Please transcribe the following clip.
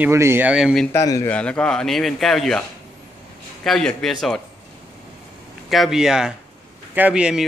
มีบุหรี่ LM วินตันเหลือ แล้วก็อันนี้เป็นแก้วเหยือก แก้วเหยือกเบียร์สด แก้วเบียร์ แก้วเบียร์มี